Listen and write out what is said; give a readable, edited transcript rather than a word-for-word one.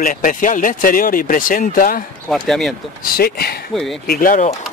Especial de exterior y presenta... Cuarteamiento. Sí. Muy bien. Y claro,